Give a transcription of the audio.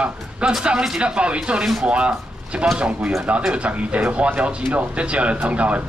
阁送你一粒鲍鱼做恁盘啦。这包上贵啊，内底有12块花雕鸡肉，这食了汤头会。